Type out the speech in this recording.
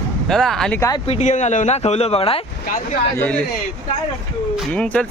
दादा, आणि काय पीठ घेऊन आलो ना, खवलं पकडाय. चल.